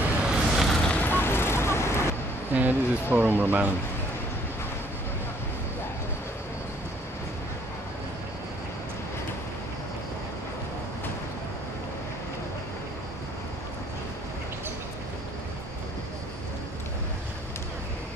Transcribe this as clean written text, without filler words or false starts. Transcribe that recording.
And this is Forum Romanum.